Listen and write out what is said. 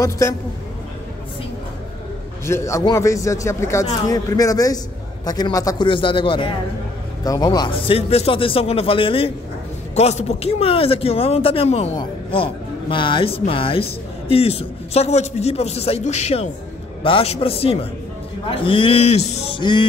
Quanto tempo? 5. Alguma vez já tinha aplicado isso aqui? Primeira vez? Tá querendo matar a curiosidade agora? Quero. Então vamos lá. Você prestou atenção quando eu falei ali? Costa um pouquinho mais aqui, ó. Onde tá minha mão, ó. Ó, mais, mais. Isso. Só que eu vou te pedir pra você sair do chão. Baixo pra cima. Isso.